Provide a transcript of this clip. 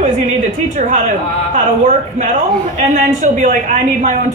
Is you need to teach her how to work metal, and then she'll be like, I need my own.